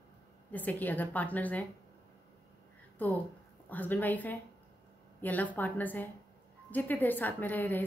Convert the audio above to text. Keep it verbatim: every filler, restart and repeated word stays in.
जैसे कि अगर पार्टनर्स हैं तो हस्बैंड वाइफ हैं या लव पार्टनर्स हैं, जितनी देर साथ में रहे रहे।